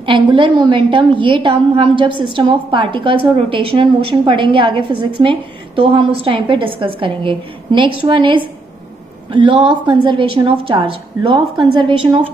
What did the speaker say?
Angular momentum, ये term हम जब system of particles और रोटेशनल मोशन पढ़ेंगे आगे फिजिक्स में तो हम उस टाइम पे डिस्कस करेंगे। Next one is law of conservation of charge. Law of conservation of